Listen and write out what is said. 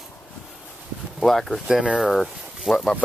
lacquer thinner or what my